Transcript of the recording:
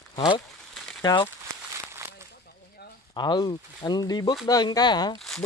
Hả? Sao? Ừ, anh đi bước đó cái hả?